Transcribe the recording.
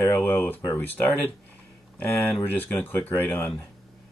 Parallel with where we started, and we're just going to click right on.